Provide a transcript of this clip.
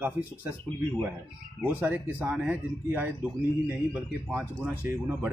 काफ़ी सक्सेसफुल भी हुआ है। बहुत सारे किसान हैं जिनकी आय दुगनी ही नहीं बल्कि 5 गुना 6 गुना बढ़।